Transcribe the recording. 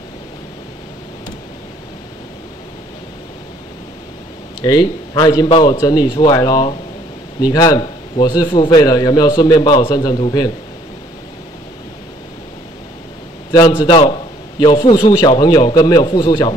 诶，他已经帮我整理出来咯。你看，我是付费的，有没有顺便帮我生成图片？这样知道有付出小朋友跟没有付出小朋友。